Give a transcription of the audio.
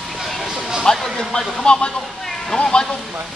Michael against Michael. Come on, Michael. Come on, Michael.